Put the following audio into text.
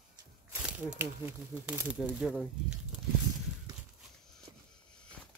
Hujan.